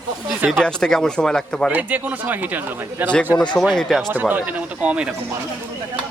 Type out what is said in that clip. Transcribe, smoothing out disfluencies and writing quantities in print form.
হিটে আসতে কেমন সময় লাগতে পারে? যে কোনো সময় হিটে আসবে ভাই। যে কোনো সময় হিটে আসতে পারে। 10 দিনের মতো কম এরকম বয়স।